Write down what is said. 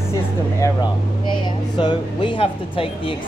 System error. Yeah. So we have to take the